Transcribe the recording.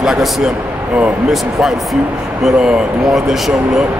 Like I said, I'm missing quite a few, but the ones that showed up,